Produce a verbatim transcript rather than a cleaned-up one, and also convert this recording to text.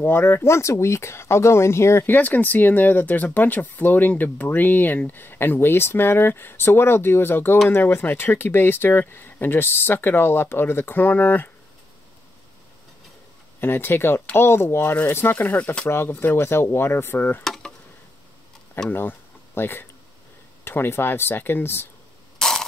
Water. Once a week, I'll go in here. You guys can see in there that there's a bunch of floating debris and, and waste matter. So what I'll do is I'll go in there with my turkey baster and just suck it all up out of the corner. And I take out all the water. It's not gonna hurt the frog if they're without water for, I don't know, like twenty-five seconds.